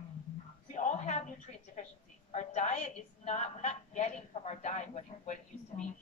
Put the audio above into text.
We all have nutrient deficiencies. Our diet is not, we're not getting from our diet what it used to be.